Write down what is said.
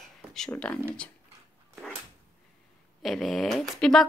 Şurada anneciğim. Evet. Bir bak.